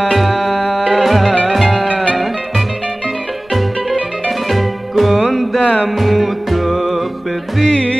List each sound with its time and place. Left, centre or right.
0.1 s music: centre
4.5 s music: centre
7.7 s music: left